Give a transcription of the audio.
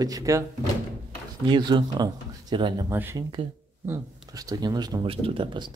Снизу, стиральная машинка. Ну, то, что не нужно, может туда поставить.